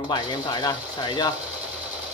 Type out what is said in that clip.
7 anh em thấy này, thấy chưa?